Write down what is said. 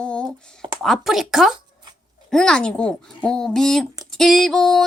아프리카는 아니고 뭐 일본.